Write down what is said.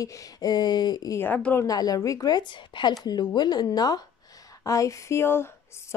يعبروا لنا على regret. بحال في الأول عندنا I feel.